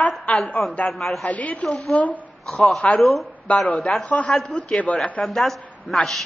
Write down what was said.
الان در مرحله دوم خواهر و برادر خواهد بود که عبارتند از.